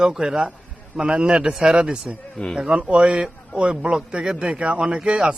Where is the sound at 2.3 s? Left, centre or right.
Centre.